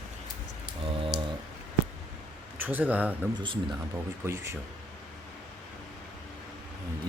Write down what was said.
초세가 너무 좋습니다. 한번 보십시오.